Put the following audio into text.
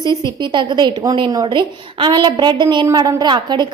ಸಿಪ್ಪಿ ತೆಗೆದು ಇಟ್ಕೊಂಡೇನಿ ನೋಡ್ರಿ. ಆಮೇಲೆ ಬ್ರೆಡ್ನ ಏನು ಮಾಡೋಣ್ರಿ, ಆ ಕಡೆ.